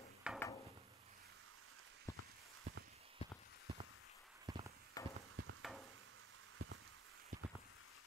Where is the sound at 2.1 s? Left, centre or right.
Centre.